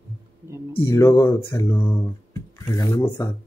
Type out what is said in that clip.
Y luego se lo regalamos a